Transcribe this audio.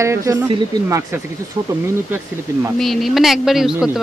এর জন্য। Sleeping mask আছে কিছু ছোট mini pack sleeping mask, mini মানে একবার ইউজ করতে।